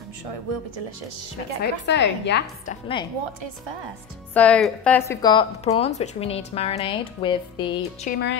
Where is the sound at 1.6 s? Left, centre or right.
Left.